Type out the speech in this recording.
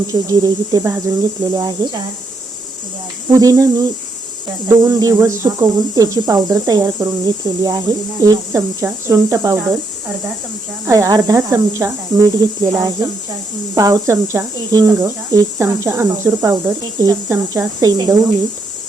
चमचे जिरे इथे भाजून घेतलेले आहे. पुदिना मी 2 दिवस सुकवून त्याची पावडर तयार करून घेतलेली आहे. 1 चमचा सुंठ पावडर, अर्धा चमचा मीठ घेतलेला आहे, पाव चमचा हिंग, 1 चमचा आमचूर पावडर, 1 चमचा सैंधव मीठ.